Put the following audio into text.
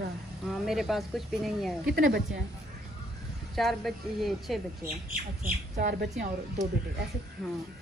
हाँ, मेरे पास कुछ भी नहीं है। कितने बच्चे हैं? चार बच्चे, ये छह बच्चे हैं। अच्छा, चार बच्चे हैं और दो बेटे, ऐसे? हाँ।